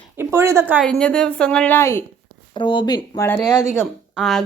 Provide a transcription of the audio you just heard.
ഇപ്പോഴിത് കഴിഞ്ഞ ദിവസങ്ങളിലായി റോബിൻ വളരെയധികം.